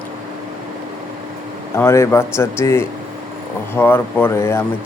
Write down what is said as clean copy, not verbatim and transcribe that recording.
আমার এই বাচ্চাটি হওয়ার পরে আমি।